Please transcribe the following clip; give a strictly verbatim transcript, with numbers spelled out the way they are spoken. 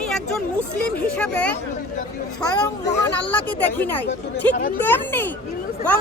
একজন মুসলিম হিসেবে স্বয়ং মহান আল্লাহকে দেখি নাই, ঠিক তেমনি।